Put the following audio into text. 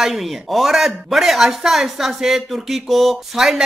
आई हुई हैं और बड़े आहिस्ता आहिस्ता से तुर्की को साइड।